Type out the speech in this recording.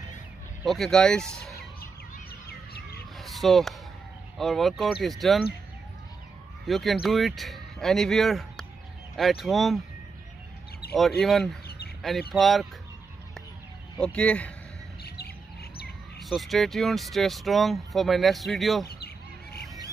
Okay guys, so our workout is done. You can do it anywhere, at home or even any park. Okay, so stay tuned, stay strong for my next video.